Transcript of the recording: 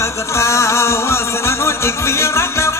เกิดมาวาสนาน้อยอีกมีรักแล้ว